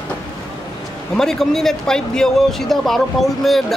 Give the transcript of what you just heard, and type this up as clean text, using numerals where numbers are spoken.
हमारी कंपनी ने एक पाइप दिया हुआ है, वो सीधा RO पाउल में।